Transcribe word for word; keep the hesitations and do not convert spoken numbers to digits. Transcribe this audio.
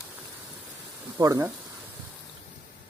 போடுங்க.